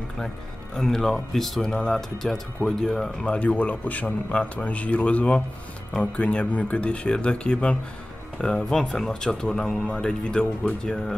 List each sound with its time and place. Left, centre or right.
0.7 s speech: centre
3.3 s speech: left